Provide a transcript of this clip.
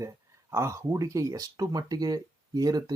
ಆ ಹೂಡಿಕೆ ಎಷ್ಟು ಮಟ್ಟಿಗೆ ಏರುತ್ತೆ.